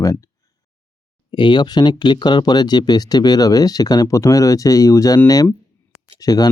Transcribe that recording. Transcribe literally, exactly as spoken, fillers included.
এই অপশানে ক্লিক করার পরে যে পেজটি বের হবে, সেখানে প্রথমে রয়েছে ইউজার নেম, সেখানে।